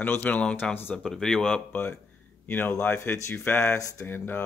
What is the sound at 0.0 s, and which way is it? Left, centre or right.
Speech, left.